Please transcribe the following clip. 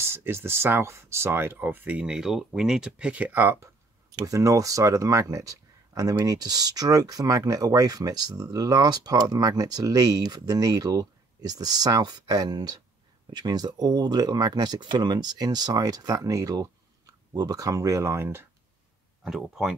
This is the south side of the needle. We need to pick it up with the north side of the magnet, and then we need to stroke the magnet away from it so that the last part of the magnet to leave the needle is the south end, which means that all the little magnetic filaments inside that needle will become realigned and it will point.